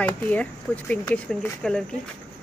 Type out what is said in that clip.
Variety है, कुछ pinkish pinkish colour की।